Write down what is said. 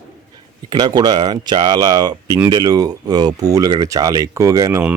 ఇక్కడ కూడా చాలా పిందెలు, పువ్వులు కూడా చాలా ఎక్కువగానే ఉన్నాయి.